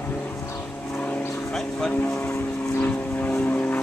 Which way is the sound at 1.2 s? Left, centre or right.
Left.